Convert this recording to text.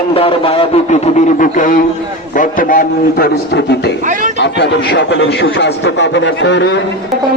সুন্দর মায়াবী পৃথিবীর বুকে বর্তমান পরিস্থিতিতে আপনাদের সকলের সুস্বাস্থ্য কামনা করে।